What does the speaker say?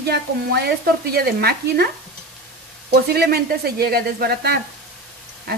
Como es tortilla de máquina, posiblemente se llegue a desbaratar.